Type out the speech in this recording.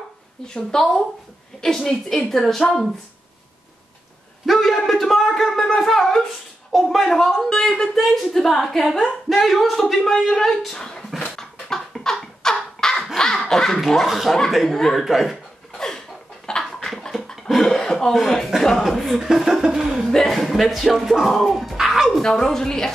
Die Chantal is niet interessant. Wil jij me te maken hebben met mijn vuist? Op mijn hand? Wil je met deze te maken hebben? Nee hoor, stop die maar in je reet. Als ik lach, gaat het heen en weer. Kijk. Oh my god. Weg met Chantal. Auw! Nou, Rosalie, echt.